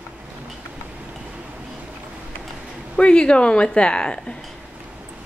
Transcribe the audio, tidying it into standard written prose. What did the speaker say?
Where are you going with that?